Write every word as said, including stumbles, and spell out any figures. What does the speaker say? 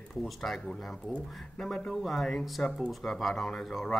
Post type ကိုလှမ်းပို့။နံပါတ်သုံးက insert post ကဘာတောင်းလဲဆိုတော့